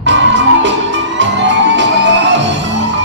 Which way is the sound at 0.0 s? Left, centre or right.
Right.